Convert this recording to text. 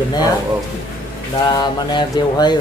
लिरनाया। दा माने बेवहाय।